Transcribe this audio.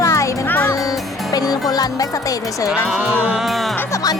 ไหร่เป็นคน run backstage เฉยๆ run คิว ให้สมอน